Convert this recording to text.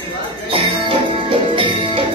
(no speech)